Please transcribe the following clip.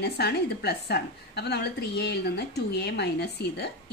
ആണ്, ഇത് പ്ലസ് ആണ്. അപ്പോൾ നമ്മൾ 3aയിൽ നിന്ന് 2a minus ചെയ്ത്.